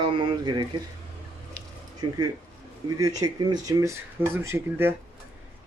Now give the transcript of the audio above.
Almamız gerekir. Çünkü video çektiğimiz için biz hızlı bir şekilde.